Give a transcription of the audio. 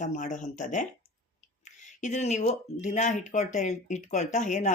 ಮಾಡೋ ಅಂಥದ್ದೇ. ಇದನ್ನು ನೀವು ದಿನ ಇಟ್ಕೊಳ್ತಾ ಇಟ್ಕೊಳ್ತಾ.